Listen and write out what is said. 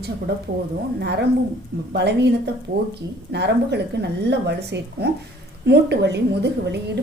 கூட போதும். நரம்பு பலவீனத்தை போக்கி நரம்புகளுக்கு நல்ல வலு சேர்க்கும். மூட்டு வலி, முதுகு வலி,